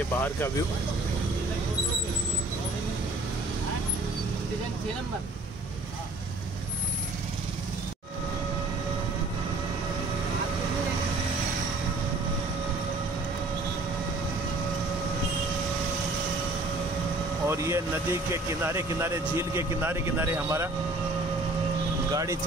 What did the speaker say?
बाहर का व्यू। और ये नदी के किनारे किनारे, झील के किनारे किनारे हमारा गाड़ी।